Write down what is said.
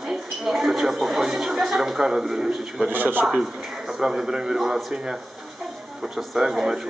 To trzeba pochwalić bramkarza drużyny przeciwnej. 23 piłki. Naprawdę bronił rewelacyjnie podczas całego meczu.